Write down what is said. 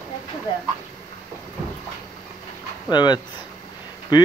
Gel kızım. Evet.